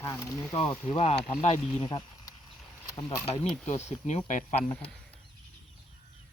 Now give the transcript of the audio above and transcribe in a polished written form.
ทางอันนี้ก็ถือว่าทำได้ดีนะครับ สำหรับใบมีดตัว10 นิ้ว 8 ฟันนะครับ